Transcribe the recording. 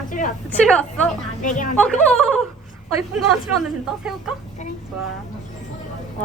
추려왔어. 추려왔어? 네 개만. 아, 그거! 아, 예쁜 거만 추려왔네, 진짜. 세울까? 그래. 좋아.